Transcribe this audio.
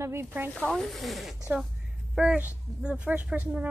Be prank calling. So first, the first person that